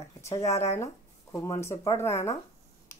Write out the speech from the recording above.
अच्छा जा रहा है ना? खूब मन से पढ़ रहा है ना?